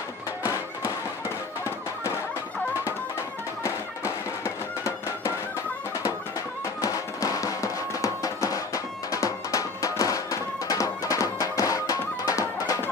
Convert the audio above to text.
(no speech)